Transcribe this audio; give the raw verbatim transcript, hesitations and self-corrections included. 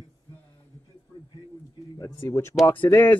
Let's see which box it is.